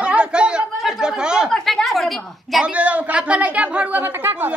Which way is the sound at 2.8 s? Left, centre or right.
Centre.